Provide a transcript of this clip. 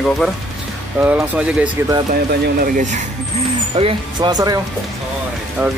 Cover. Langsung aja guys, kita tanya-tanya owner guys. Oke, selamat sore Om. Sore. Oke.